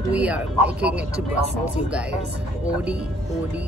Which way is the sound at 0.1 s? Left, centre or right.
Centre.